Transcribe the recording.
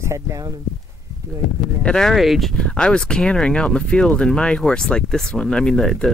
Head down and do anything. At our age, I was cantering out in the field, and my horse, like this one, I mean the